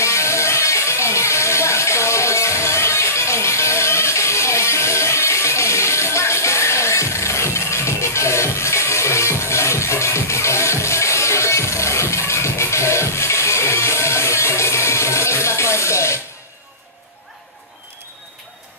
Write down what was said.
It's my birthday.